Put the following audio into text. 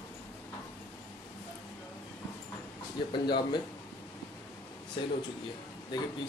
ये पंजाब में सेल हो चुकी है। देखिए।